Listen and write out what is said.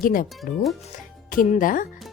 మగ్గినప్పుడు కింద.